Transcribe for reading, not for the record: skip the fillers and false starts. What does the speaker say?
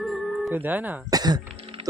কেউ দেয় না।